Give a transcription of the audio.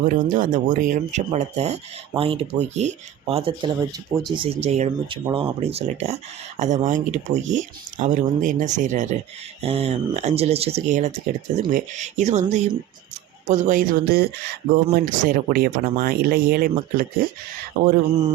அவர் வந்து அந்த ஒரு எலுமிச்சம்பழத்தை வாங்கிட்டு போய் பாதத்தில் வச்சு பூஜை செஞ்ச எலுமிச்சம்பழம் அப்படின்னு சொல்லிட்டு அதை வாங்கிட்டு போய் அவர் வந்து என்ன செய்கிறாரு, 5 லட்சத்துக்கு ஏலத்துக்கு எடுத்தது. இது வந்து பொதுவாக இது வந்து கவர்மெண்ட்டுக்கு சேரக்கூடிய பணமா, இல்லை ஏழை மக்களுக்கு ஒரு.